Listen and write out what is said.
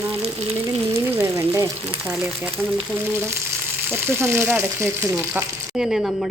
എന്നാലും ഉള്ളിൽ മീൻ വേവണ്ടേ മസാലയൊക്കെ. അപ്പം നമുക്കൊന്നുകൂടെ കുറച്ച് സമയം കൂടെ അടച്ച് വെച്ച് നോക്കാം. അങ്ങനെ നമ്മുടെ